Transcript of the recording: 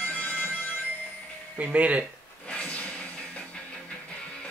We made it.